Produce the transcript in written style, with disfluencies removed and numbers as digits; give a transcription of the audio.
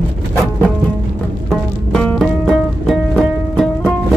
(no speech)